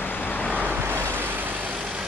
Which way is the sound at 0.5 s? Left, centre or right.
Right.